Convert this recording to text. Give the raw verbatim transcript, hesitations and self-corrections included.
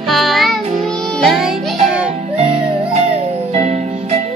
Life.